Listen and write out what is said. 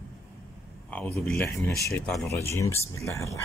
أعوذ بالله من الشيطان الرجيم، بسم الله الرحمن.